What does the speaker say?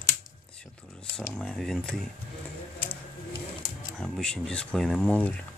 Все то же самое, винты. Обычный дисплейный модуль.